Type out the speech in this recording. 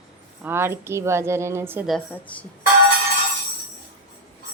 আর কি বাজার এনেছে দেখাচ্ছি।